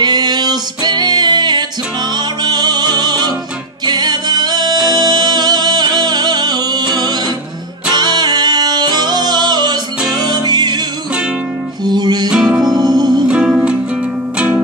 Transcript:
We'll spend tomorrow together. I'll always love you forever.